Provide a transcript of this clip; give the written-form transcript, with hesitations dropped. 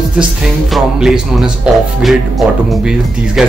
This thing from a place known as Offgrid Automobiles. These guys